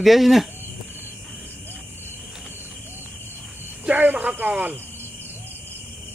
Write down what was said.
দিয়েছিস না। জয় মহাকাল।